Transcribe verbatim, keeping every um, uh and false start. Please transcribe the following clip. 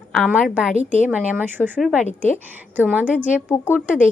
আমার বাড়িতে, মানে আমার শ্বশুর বাড়িতে তোমাদের যে পুকুরটা।